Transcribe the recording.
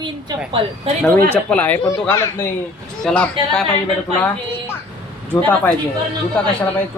नवीन चप्पल तरी तो घालत नवीन चप्पल आहे पण तो घालत नाही. त्याला काय पाहिजे बेटा तुला? जुता पाहिजे. जुता कशाला पाहिजे?